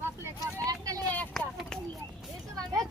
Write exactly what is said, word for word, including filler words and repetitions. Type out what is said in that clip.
একটা।